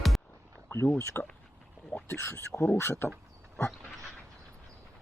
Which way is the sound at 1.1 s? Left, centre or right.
Left.